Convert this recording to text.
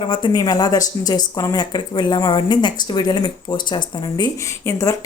తర్వాత మేము ఎలా దర్శనం చేసుకున్నాము, ఎక్కడికి వెళ్ళాము అవన్నీ నెక్స్ట్ వీడియోలో మీకు పోస్ట్ చేస్తానండి. ఇంతవరకు.